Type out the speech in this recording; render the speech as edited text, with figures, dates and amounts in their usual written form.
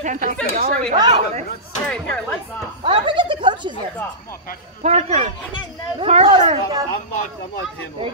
$10,000. All right, here, let's. Why don't we get the coaches in? Parker. Parker. I'm not him.